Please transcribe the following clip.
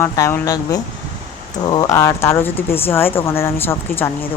Time লাগবে। তো আর তারও যদি বেশি হয় তোমাদের আমি সব কিছু জানিয়ে দেবো।